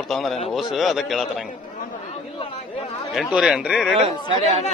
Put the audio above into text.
ತಗೊಂಡ್ರೇನು ಓಸು ಅದಕ್ಕೆ ಕೇಳತ್ತಾರ ಹಂಗೆ. 8.5 ಏನ್ರಿ ರೇಟ್?